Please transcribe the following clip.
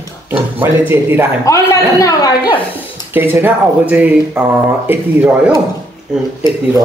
मैले चाहिँ यति राखेँ। केही छैन, अब चाहिँ यति रह्यो, यति रह्यो।